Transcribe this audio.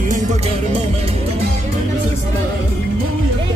En cualquier momento debes estar muy.